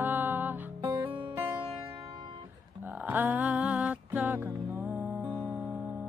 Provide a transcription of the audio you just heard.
あったかの。